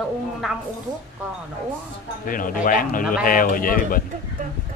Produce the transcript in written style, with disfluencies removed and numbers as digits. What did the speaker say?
Uống năm uống thuốc còn nó uống. Cái nội đi bán, nội đưa theo rồi dễ bị bệnh.